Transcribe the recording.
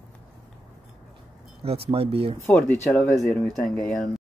That's my beer. Fordíts el a vezérmű tengelyen.